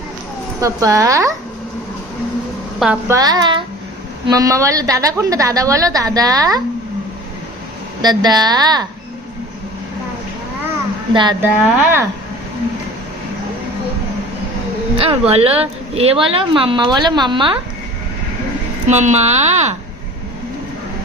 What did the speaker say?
পাপা পাপা মাম্মা বলো, দাদা কোনটা? দাদা বলো, দাদা দাদা দাদা বলো, এ বলো, মাম্মা বলো, মাম্মা মাম্মা।